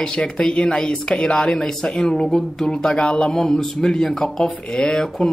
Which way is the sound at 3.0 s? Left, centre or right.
Left.